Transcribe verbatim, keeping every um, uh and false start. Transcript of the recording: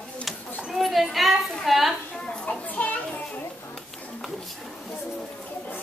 Northern Africa.